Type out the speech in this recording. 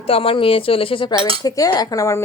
তো আমার মেয়ে চলে এসেছে প্রাইভেট থেকে, এখন আমার।